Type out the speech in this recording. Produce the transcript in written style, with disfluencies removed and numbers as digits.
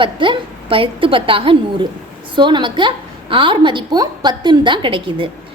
10 10 பத்தாக 100. ஸோ நமக்கு ஆர் மதிப்பும் 10ன்னு தான் கிடைக்கிது.